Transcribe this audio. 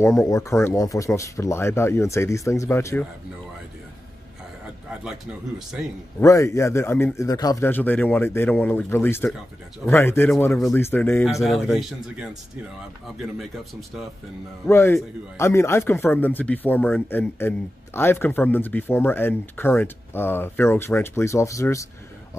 Former or current law enforcement officers would lie about you and say these things about you? I have no idea. I'd like to know who is saying. Right. Yeah. I mean, they're confidential. They don't want to. They don't want to release their confidential. Right. They don't want to release their names and everything. Allegations against, you know, I'm going to make up some stuff and right. Say who I am. I mean, I've confirmed them to be former and I've confirmed them to be former and current Fair Oaks Ranch police officers. Okay.